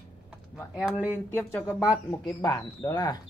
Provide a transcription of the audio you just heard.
Và em lên tiếp cho các bác một cái bản đó là.